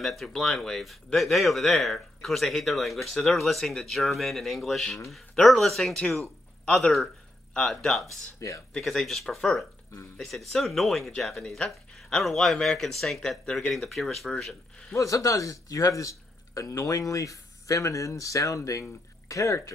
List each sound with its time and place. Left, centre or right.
0.0 s a man's voice: centre
8.4 s speech: left
8.7 s a man's voice: centre
15.0 s speech: left